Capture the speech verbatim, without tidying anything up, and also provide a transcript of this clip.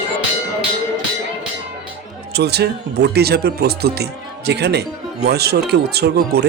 চলছে বটি ঝাঁপের প্রস্তুতি, যেখানে মহেশ্বরকে উৎসর্গ করে।